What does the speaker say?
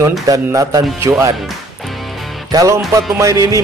Dan Nathan Tjoe-A-On. Kalau empat pemain ini